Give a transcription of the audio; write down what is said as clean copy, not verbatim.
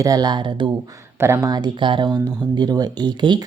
ಇರಲಾರದು. ಪರಮಾಧಿಕಾರವನ್ನು ಹೊಂದಿರುವ ಏಕೈಕ.